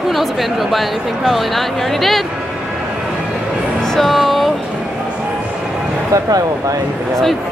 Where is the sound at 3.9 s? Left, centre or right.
Centre.